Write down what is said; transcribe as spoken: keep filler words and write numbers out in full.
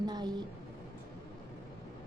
ఉన్నాయి.